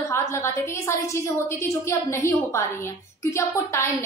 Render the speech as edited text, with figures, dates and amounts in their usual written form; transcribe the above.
हाथ लगाते थे, ये सारी चीजें होती थी जो कि अब नहीं हो पा रही हैं क्योंकि आपको टाइम।